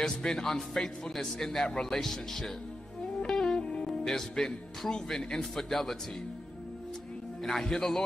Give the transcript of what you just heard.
There's been unfaithfulness in that relationship. There's been proven infidelity. And I hear the Lord.